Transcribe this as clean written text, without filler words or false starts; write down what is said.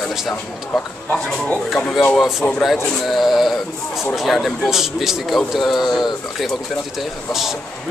Daar staan om te pakken. Ik had me wel voorbereid en vorig jaar Den Bosch wist ik ook, kreeg ook een penalty tegen. Het was